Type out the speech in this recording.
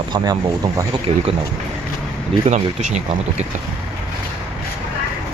밤에 한번 오던가 해볼게요. 일 끝나고. 근데 일 끝나면 12시니까 아무도 없겠다.